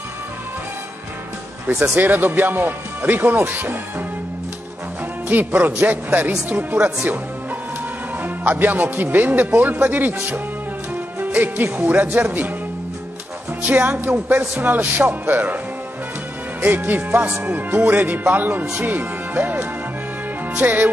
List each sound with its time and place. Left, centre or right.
2.0 s speech: right
5.3 s speech: right
8.2 s speech: right
11.1 s speech: right
13.6 s speech: right
16.6 s speech: right